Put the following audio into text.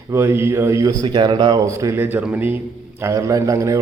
ഇപ്പോൾ ഈ US, Canada, Australia, Germany, Ireland അങ്ങനെ.